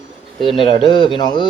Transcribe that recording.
ตื่นได้แล้วเด้อพี่น้องเอ